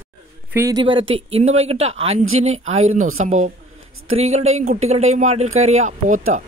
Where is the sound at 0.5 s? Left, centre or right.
Centre; by 6.2 s right.